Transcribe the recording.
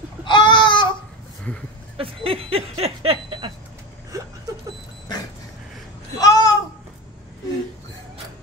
Oh! Oh!